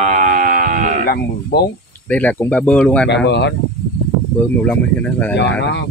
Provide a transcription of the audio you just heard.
15, 14. Đây là cũng ba bơ luôn anh. Ba bơ hết. Bơ màu lông thì nó là do nó.